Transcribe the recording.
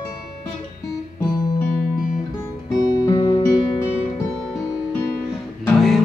너의.